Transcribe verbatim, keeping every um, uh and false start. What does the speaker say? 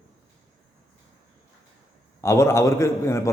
അവർ അവർക്ക്.